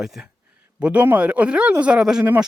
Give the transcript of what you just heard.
Бо дома, от реально зараз навіть нема.